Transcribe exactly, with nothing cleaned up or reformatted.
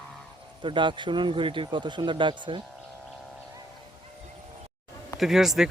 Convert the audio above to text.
তো ডাক শুনুন ঘুড়িটির কত সুন্দর ডাকছে। তো ভিউয়ার্স দেখুন।